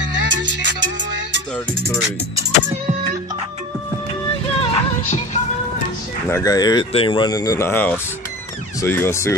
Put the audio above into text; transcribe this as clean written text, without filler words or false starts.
33. And I got everything running in the house, so you're gonna see.